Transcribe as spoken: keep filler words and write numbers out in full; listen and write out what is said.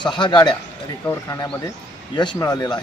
सहा गाड्या रिकवर करण्यामध्ये यश मिळालेलं आहे.